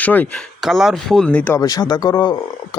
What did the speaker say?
Colourful নিতে হবে, সাদা করো।